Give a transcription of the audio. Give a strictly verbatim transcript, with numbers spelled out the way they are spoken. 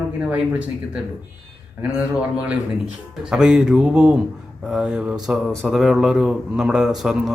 ഇങ്ങനെ വായും പിടിച്ച് നിൽക്കത്തുള്ളൂ. അങ്ങനെ നിന്നുള്ള ഓർമ്മകളേ ഉള്ളൂ എനിക്ക്. അപ്പോൾ ഈ രൂപവും ആ, സ്വ- സ്വതവേ ഉള്ളൊരു നമ്മുടെ സ്വ.